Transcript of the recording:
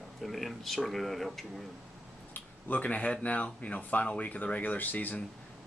And certainly that helped you win. Looking ahead now, final week of the regular season.